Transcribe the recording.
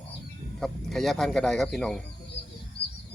ครับขยายพันธุ์ก็ได้ครับพี่น้อง